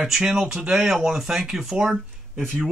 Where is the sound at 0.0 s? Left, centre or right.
Centre.